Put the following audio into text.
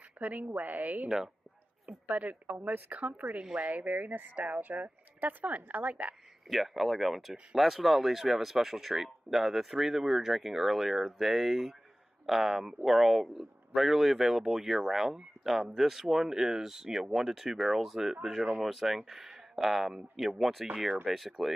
Off-putting way. No. But an almost comforting way, very nostalgia. That's fun. I like that. Yeah, I like that one too. Last but not least, we have a special treat. The three that we were drinking earlier, they were all regularly available year-round. This one is, 1 to 2 barrels, the gentleman was saying, once a year, basically.